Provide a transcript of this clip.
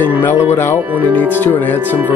Mellow it out when it needs to and add some